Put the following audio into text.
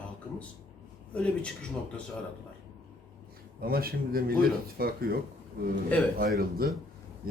Halkımız. Öyle bir çıkış noktası aradılar. Ama şimdi de Millet Buyurun. İttifakı yok. Evet. Ayrıldı.